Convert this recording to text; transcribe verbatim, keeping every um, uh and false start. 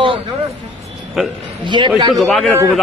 ये तो इसको दबा के रखो।